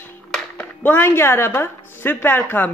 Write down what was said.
Bu hangi araba? Süper kamyon.